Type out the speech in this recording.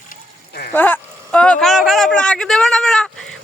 ও খারাপ খারাপ, আগে দেবো না বেড়া।